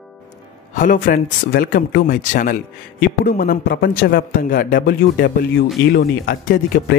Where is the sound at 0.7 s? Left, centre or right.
Left.